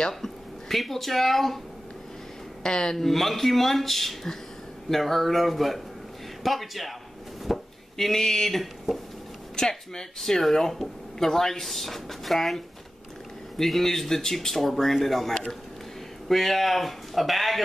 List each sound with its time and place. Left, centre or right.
0.2 s speech: centre
2.6 s speech: centre
7.4 s chopping: centre
8.1 s speech: centre
9.6 s speech: centre